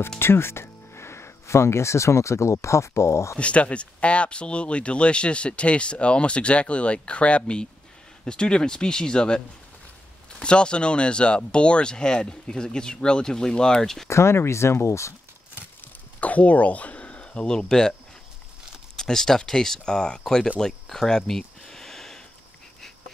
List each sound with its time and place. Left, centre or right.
0.2 s speech: left
3.3 s speech: left
10.4 s speech: centre
14.0 s speech: left
15.8 s a sound: left; by 17.9 s centre
18.9 s speech: centre
21.3 s a sound: centre